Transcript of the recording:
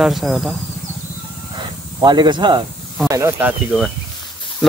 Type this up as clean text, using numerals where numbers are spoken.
होला। फलेको छ होइन साथीकोमा।